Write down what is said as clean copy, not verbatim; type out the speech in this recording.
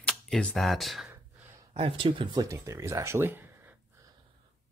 Is that I have two conflicting theories, actually.